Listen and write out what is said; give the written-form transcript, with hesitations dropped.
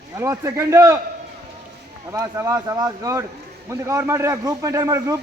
40 second. ಸಬಾಸ್ ಸಬಾಸ್ ಸಬಾಸ್, good. ಮುಂದೆ cover ಮಾಡ್ರಿ, group maintain ಮಾಡಿ, ಗ್ರೂಪ್.